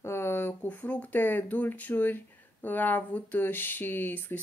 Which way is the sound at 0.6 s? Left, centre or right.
Left.